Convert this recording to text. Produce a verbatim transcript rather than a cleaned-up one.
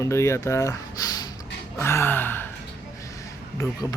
मंडळी, आता डोकं.